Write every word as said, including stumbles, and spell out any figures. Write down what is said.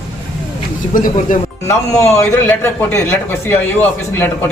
ಸಿಬ್ಬಂದಿ ಕೊರತೆ. ನಮ್ಮ ಇದ್ರಲ್ಲಿ ಲೆಟರ್ ಕೊಟ್ಟಿದ್ದು, letter C you ಆಫೀಸ್ಗೆ ಲೆಟರ್ ಕೊಟ್ಟಿದ್ದು.